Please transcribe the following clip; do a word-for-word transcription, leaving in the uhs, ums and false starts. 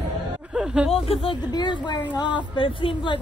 Well, because like the beer's wearing off, but it seems like.